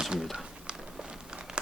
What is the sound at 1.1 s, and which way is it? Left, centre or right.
Crumpling, right.